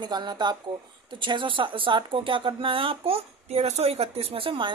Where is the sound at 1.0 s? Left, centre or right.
Right.